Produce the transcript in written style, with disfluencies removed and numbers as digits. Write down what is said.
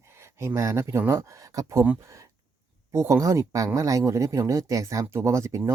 ให้มานะพี่น้องเนาะครับผม ปูของเฮานี่ปังมาหลายงวดเลยนะพี่น้องเด้อแตกสามตัวบ่ว่าสิเป็น